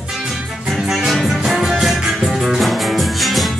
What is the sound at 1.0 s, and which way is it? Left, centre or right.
Music, centre.